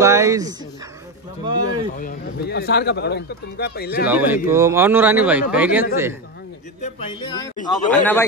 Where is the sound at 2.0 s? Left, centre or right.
Left.